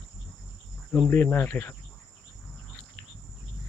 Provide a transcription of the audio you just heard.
ร่มรื่นมากเลยครับ